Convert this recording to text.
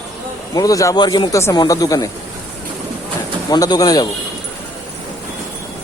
মূলত যাবো আর কি মুক্তাসা মন্টার দোকানে, মন্টার দোকানে যাবো।